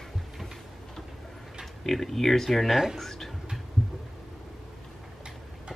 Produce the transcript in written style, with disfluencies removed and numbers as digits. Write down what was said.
Do the ears here next.